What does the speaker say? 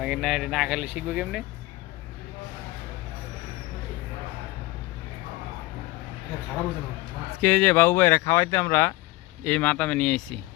না, এটা না খেলে শিখবো কেমনে? আজকে যে বাবু ভাইরা খাওয়াইতে আমরা এই মাতামে নিয়ে এসেছি।